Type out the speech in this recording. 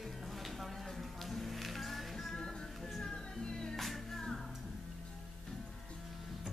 How much fun I had in finding. Yeah.